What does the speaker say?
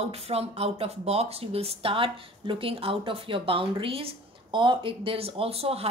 From out of box. You will start looking out of your boundaries. Or there is also